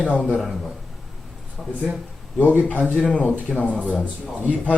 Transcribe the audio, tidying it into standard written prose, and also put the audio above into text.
나온다라는 거야. 됐어요? 여기 반지름은 어떻게 나오는 거야? 2파이.